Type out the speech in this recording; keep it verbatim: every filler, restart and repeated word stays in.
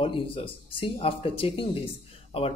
All users. See, after checking this, our